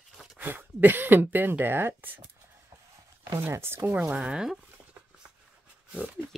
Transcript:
Bendat on that score line. Oh,